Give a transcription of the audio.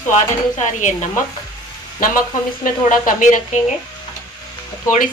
स्वाद अनुसार ये नमक हम इसमें थोड़ा कम ही रखेंगे। थोड़ी।